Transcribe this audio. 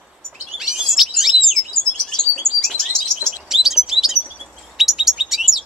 (no speech)